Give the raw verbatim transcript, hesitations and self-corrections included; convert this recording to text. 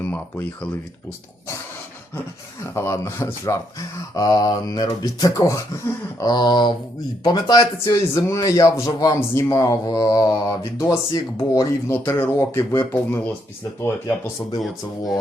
Нема, поїхали в відпустку. А ладно, жарт. А, не робіть такого. А, пам'ятаєте, цієї зими я вже вам знімав а, відосик, бо рівно три роки виповнилось після того, як я посадив оце.